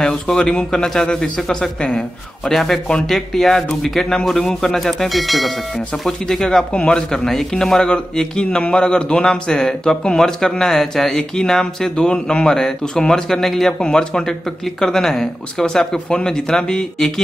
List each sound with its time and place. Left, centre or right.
0.0 s speech: centre